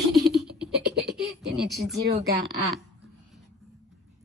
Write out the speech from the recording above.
给你吃鸡肉干啊。